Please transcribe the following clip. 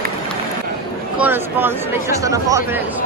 Corner's sponsor, it's just under 5 minutes.